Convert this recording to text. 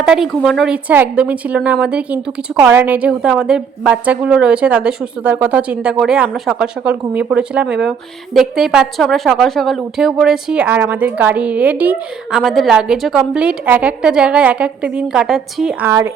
তাড়াতাড়ি ঘুমানোর ইচ্ছা একদমই ছিল না আমাদের, কিন্তু কিছু করার নেই, যেহেতু আমাদের বাচ্চাগুলো রয়েছে, তাদের সুস্থতার কথা চিন্তা করে আমরা সকাল সকাল ঘুমিয়ে পড়েছিলাম। এবং দেখতেই পাচ্ছ আমরা সকাল সকাল উঠেও পড়েছি, আর আমাদের গাড়ি রেডি, আমাদের লাগেজও কমপ্লিট। এক একটা জায়গায় এক একটা দিন কাটাচ্ছি। আর